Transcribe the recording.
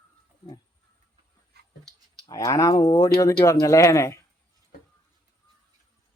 അയാനാന്ന് ഓടി വന്നിട്ട് പറഞ്ഞല്ലേ?